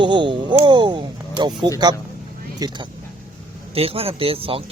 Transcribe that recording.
โอ้โห เจ้าฟุกครับ ผิดครับ เตะมากันเตะสอง